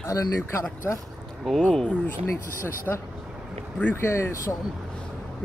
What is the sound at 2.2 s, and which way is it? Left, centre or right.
Speech, left.